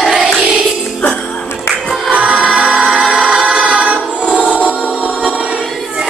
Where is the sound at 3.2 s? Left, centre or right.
Right.